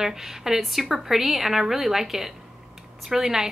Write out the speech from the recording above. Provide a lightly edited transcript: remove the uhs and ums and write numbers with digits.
And it's super pretty and I really like it. It's really nice.